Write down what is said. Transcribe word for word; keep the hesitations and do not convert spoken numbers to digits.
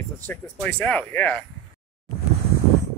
Let's check this place out, yeah.